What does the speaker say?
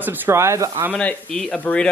Subscribe. I'm going to eat a burrito.